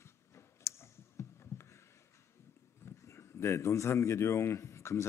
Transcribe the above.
네, 논산계룡 금산.